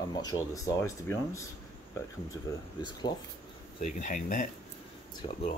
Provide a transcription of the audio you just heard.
I'm not sure the size, to be honest, but it comes with this cloth, so you can hang that. It's got little